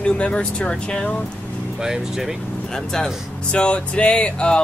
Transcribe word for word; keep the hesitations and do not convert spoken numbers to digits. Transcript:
New members to our channel. My name is Jimmy. And I'm Tyler. So today, um,